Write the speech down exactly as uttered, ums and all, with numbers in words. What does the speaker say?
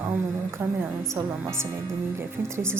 Alnının kameranın sallanması nedeniyle filtresiz.